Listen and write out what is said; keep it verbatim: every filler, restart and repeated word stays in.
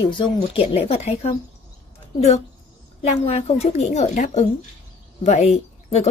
Cửu Dung một kiện lễ vật hay không? Được. Lang Hoa không chút nghĩ ngợi đáp ứng. Vậy, người có